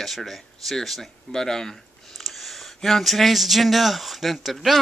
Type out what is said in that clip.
Yesterday, seriously. But yeah, on today's agenda, dun, dun, dun.